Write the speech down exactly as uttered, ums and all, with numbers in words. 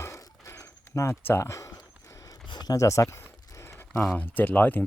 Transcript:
น่าจะ น่าจะสัก เจ็ดร้อยถึง